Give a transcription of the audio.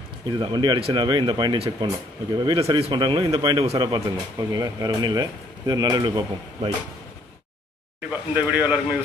இதுதான் வண்டி அடிச்சுனாவே இந்த பாயிண்ட்டையும் செக் பண்ணணும். ஓகேவா? வீட்டில் சர்வீஸ் பண்ணுறாங்களோ இந்த பாயிண்ட்டை உசாராக பார்த்துங்க. ஓகேங்களா? வேறு ஒன்றும் இல்லை. இது ஒரு நல்ல வீடியோ பார்ப்போம். பாய். கண்டிப்பாக இந்த வீடியோ எல்லாருக்குமே.